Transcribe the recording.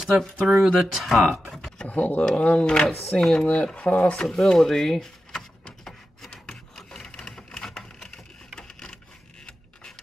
Up through the top. Although I'm not seeing that possibility.